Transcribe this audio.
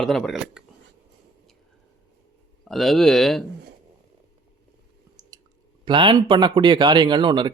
நபர்களுக்கு அதாவது பிளான் பண்ணக்கூடிய காரியங்கள்னு ஒன்று.